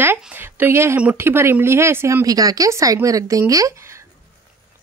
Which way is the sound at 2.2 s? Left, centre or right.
Right.